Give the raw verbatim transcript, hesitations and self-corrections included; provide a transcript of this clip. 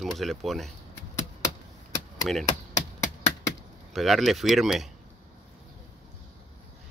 Se le pone. Miren, pegarle firme.